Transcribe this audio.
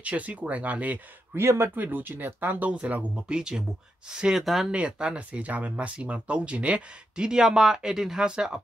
Chelsea ကိုယ်တိုင်ကလည်း Real Madrid လိုချင်တဲ့တန်း30လောက်ကိုမပေးချင်ဘူး။10တန်းနဲ့တန်း20ကြားပဲ maximum သုံးချင်တယ်။ဒီနေရာမှာ Eden Hazard။